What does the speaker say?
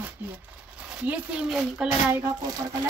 होती है। ये सेम यही कलर आएगा, कॉपर कलर।